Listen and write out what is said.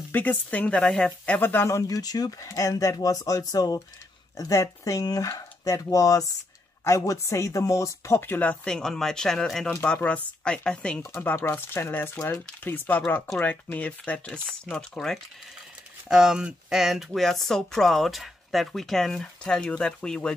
Biggest thing that I have ever done on YouTube, and that was also that thing that was, I would say, the most popular thing on my channel and on Barbara's, I think on Barbara's channel as well. Please, Barbara, correct me if that is not correct. And we are so proud that we can tell you that we will